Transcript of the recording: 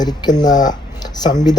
ഭരിക്കുന്ന സംവിധാനം.